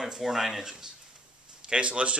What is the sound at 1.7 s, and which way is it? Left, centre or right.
Speech, right.